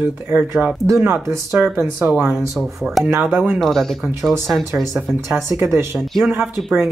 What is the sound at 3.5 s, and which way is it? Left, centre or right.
Speech, centre.